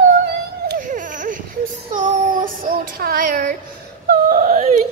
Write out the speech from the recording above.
I'm so, so tired.